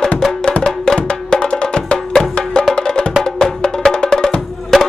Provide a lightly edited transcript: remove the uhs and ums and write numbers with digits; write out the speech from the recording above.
(no speech)